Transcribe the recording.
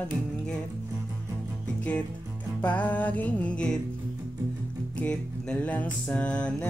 Inggit, pikit kapag inggit, pikit na lang sana.